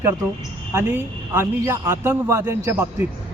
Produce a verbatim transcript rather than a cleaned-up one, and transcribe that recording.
करतो आणि आम्ही या आतंकवाद्यांच्या बाबतीत.